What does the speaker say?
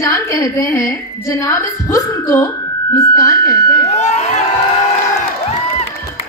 जान कहते हैं, जनाब इस हुस्न को मुस्कान कहते हैं।